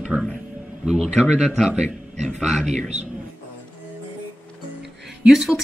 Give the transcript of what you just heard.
Permit. We will cover that topic in 5 years. Useful.